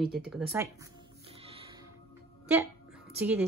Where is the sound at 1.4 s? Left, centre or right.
Centre.